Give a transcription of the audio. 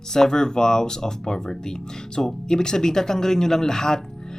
Sever vows of poverty. So, ibig sabihin, tatanggalin nyo lang lahat.